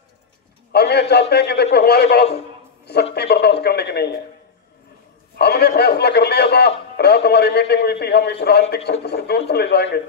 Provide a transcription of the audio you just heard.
हम ये चाहते हैं कि देखो हमारे पास शक्ति बर्दाश्त करने की नहीं है। हमने फैसला कर लिया था, रात हमारी मीटिंग हुई थी, हम इस राजनीतिक क्षेत्र से दूर चले जाएंगे।